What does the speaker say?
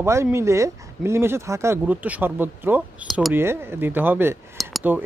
সবাই মিলে মিলেমিশে থাকার গুরুত্ব সর্বত্র ছড়িয়ে দিতে হবে। তো।